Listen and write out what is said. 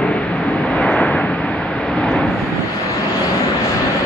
(no speech)